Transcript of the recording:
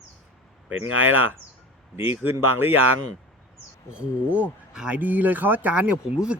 เป็นไงล่ะ ดีขึ้นบ้างหรือยัง โอ้โห หายดีเลยครับอาจารย์เนี่ยผมรู้สึก